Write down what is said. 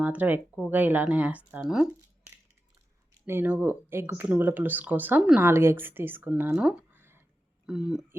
మాత్రం ఎక్కువగా ఇలానే వేస్తాను. నేను ఎగ్ పునుగుల పులుసు కోసం 4 ఎగ్స్ తీసుకున్నాను.